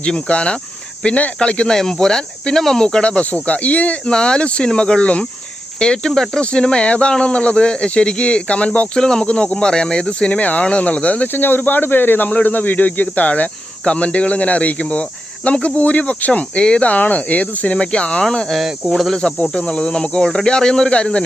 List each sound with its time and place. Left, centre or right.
0.0 s speech: left
4.0 s speech: centre
9.0 s speech: centre
11.3 s speech: left
12.3 s speech: left
18.3 s speech: centre